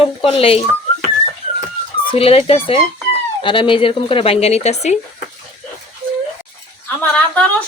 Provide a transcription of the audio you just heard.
করলেই ছুলে যাইতেছে। আর আমি যেরকম করে ভাঙ্গা নিতেছি। আমার আদা।